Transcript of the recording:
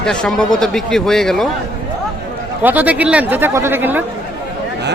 এটা সম্ভবত বিক্রি হয়ে গেল। কততে কিনলেন চাচা, কততে কিনলেন?